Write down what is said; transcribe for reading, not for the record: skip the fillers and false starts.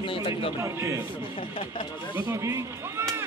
No nie taki dobry. Gotowi?